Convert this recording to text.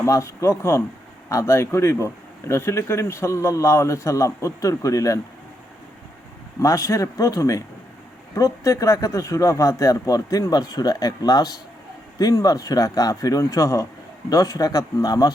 নামাজ কখন আদায় করিব? রসুল করিম সাল্লাল্লাহু আলাইহি সাল্লাম উত্তর করিলেন, মাসের প্রথমে প্রত্যেক রাকাতে সূরা ফাতিহার পর তিনবার সূরা ইখলাস, তিনবার সূরা কাফিরুন সহ 10 রাকাত নামাজ।